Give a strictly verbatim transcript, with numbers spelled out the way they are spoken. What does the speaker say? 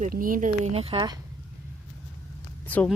แบบนี้เลยนะคะ สม